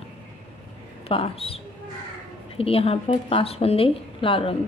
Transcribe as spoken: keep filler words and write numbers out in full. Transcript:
पांच, फिर यहाँ पर पांच फंदे लाल रंग।